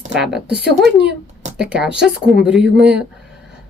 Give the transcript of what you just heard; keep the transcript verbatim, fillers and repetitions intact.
Треба. То сьогодні таке, ще скумбрію ми.